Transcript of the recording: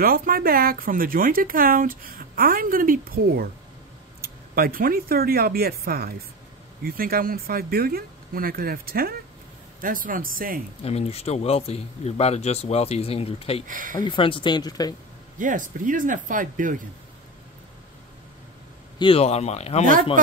Off my back from the joint account, I'm going to be poor. By 2030, I'll be at 5. You think I want 5 billion when I could have 10? That's what I'm saying. I mean, you're still wealthy. You're about just as wealthy as Andrew Tate. Are you friends with Andrew Tate? Yes, but he doesn't have 5 billion. He has a lot of money. How much money?